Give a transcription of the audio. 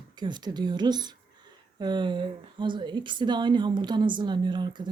Köfte diyoruz. İkisi de aynı hamurdan hazırlanıyor arkadaşlar.